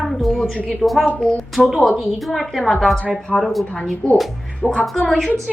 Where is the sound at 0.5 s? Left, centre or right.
Left.